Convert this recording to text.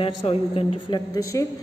That's how you can reflect the shape.